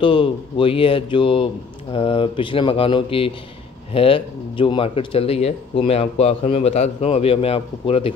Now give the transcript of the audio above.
तो वही है जो पिछले मकानों की है, जो मार्केट चल रही है, वो मैं आपको आखिर में बता देता हूँ। अभी मैं आपको पूरा दिखा।